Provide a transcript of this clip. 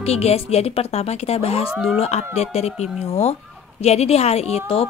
Oke guys, jadi pertama kita bahas dulu update dari Pimyu. Jadi di hari itu